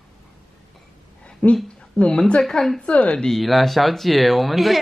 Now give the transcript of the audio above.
我们在看这里啦，小姐，我们在。